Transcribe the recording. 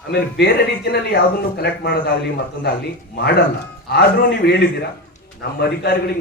ಆಮೇಲೆ ಬೇರೆ ರೀತಿಯಲ್ಲಿ ಯಾವುದನ್ನು ಕಲೆಕ್ಟ್ ಮಾಡೋದಾಗ್ಲಿ ಮತ್ತೊಂದಾಗ್ಲಿ ಮಾಡಲ್ಲ. ಆದ್ರೂ ನೀವು ಹೇಳಿದ್ದೀರಾ, ನಮ್ಮ ಅಧಿಕಾರಿಗಳಿಗೆ.